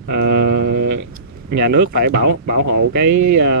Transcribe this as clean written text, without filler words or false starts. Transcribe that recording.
Nhà nước phải bảo hộ cái.